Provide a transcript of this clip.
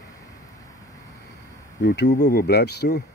YouTube, wo bleibst du?